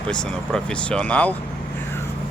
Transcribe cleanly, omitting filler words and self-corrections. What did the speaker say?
Написано "професіонал".